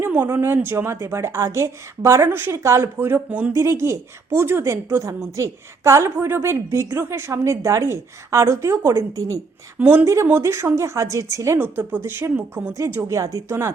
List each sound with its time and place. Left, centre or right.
0.0 s a sound: right
0.3 s a woman's voice: right
3.2 s a woman's voice: centre
3.5 s a woman's voice: right
9.7 s a woman's voice: centre
10.0 s a woman's voice: right
11.5 s a woman's voice: right